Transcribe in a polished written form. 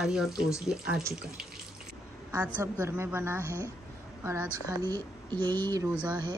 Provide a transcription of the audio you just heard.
और टोस्ट भी आ चुका है। आज सब घर में बना है और आज खाली यही रोज़ा है।